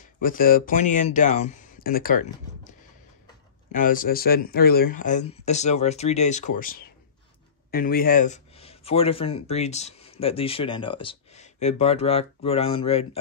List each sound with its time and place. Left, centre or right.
0.2 s speech: centre
3.7 s speech: centre